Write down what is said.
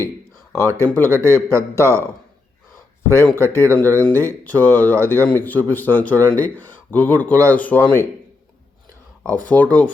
ఆ టెంపుల్ కట్టి పెద్ద ఫ్రేమ్ కట్టేయడం జరిగింది. అదిగా మీకు చూపిస్తాను చూడండి. గుగుడు కుళాయి స్వామి ఆ ఫోటో.